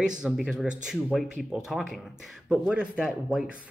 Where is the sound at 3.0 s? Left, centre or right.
Centre.